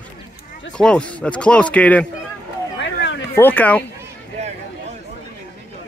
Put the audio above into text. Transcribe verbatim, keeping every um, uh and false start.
Close. That's close, Caden. Right around it. Full count.